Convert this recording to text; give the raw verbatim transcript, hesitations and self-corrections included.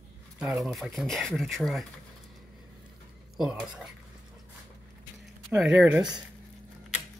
I don't know if I can give it a try. Hold on a second. All right, here it is.